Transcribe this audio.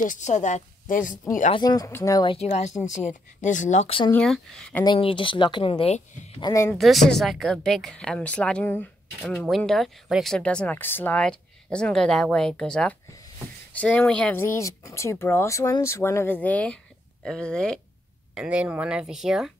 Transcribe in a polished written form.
Just so that there's, I think, no wait, you guys didn't see it. There's locks in here, and then you just lock it in there. And then this is like a big sliding window, but except it doesn't like slide. It doesn't go that way, it goes up. So then we have these two brass ones, one over there, over there, and then one over here.